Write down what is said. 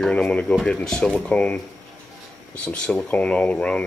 Here, and I'm going to go ahead and silicone, put some silicone all around.